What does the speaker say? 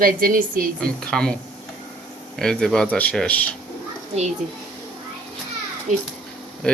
বাজে নিচ্ছি, এই যে। আমি খামো। এই যে বাজার শেষ। এই যে।